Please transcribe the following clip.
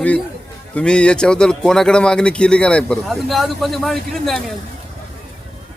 तुम्ही याच्याबद्दल कोणाकडे मागणी केली का नाही परत? अजून कोणती मागणी केली नाही आम्ही अजून.